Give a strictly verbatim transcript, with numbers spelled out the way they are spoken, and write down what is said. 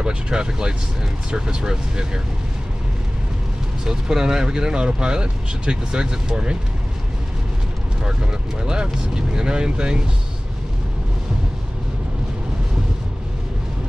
A bunch of traffic lights and surface roads to hit here. So let's put on, I get an autopilot. Should take this exit for me. Car coming up on my left, keeping an eye on things.